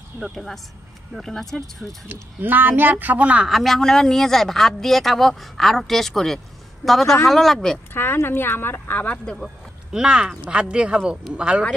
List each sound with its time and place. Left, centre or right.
0.3 s speech: centre
2.4 s speech: right
3.4 s speech: centre
7.9 s speech: left
9.9 s speech: centre